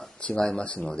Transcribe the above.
違いますので。